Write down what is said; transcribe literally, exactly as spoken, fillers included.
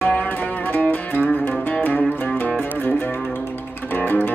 (no speech)